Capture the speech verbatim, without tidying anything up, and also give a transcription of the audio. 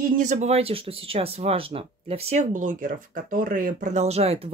И не забывайте, что сейчас важно для всех блогеров, которые продолжают